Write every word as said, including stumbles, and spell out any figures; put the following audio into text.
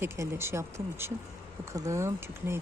Tekerle şey yaptığım için bakalım köküne.